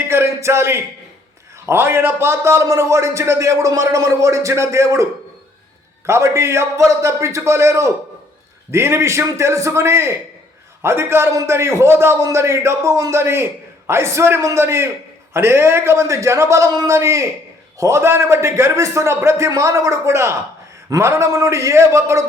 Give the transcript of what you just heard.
అంగీకరించాలి. ఆయన పాతాళమును ఓడించిన దేవుడు, మరణమును ఓడించిన దేవుడు. కాబట్టి ఎవ్వరు తప్పించుకోలేరు. దీని విషయం తెలుసుకుని అధికారం ఉందని, హోదా ఉందని, డబ్బు ఉందని, ఐశ్వర్యం ఉందని, అనేక మంది జనబలం ఉందని హోదాని బట్టి గర్విస్తున్న ప్రతి మానవుడు కూడా మరణము నుండి ఏ ఒక్కడు.